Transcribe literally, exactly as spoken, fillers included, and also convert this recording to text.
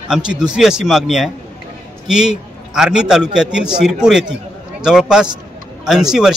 आमची दुसरी अशी मागणी आहे की आर्णी तालुक्यातील शिरपूर येथील जवळपास ऐंशी वर्ष.